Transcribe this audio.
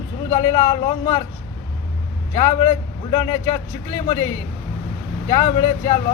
सुरू झालेला हा लॉंग मार्च ज्या वेळेस बुलढाण्याच्या चिखलीमध्ये येईल, त्यावेळेस या.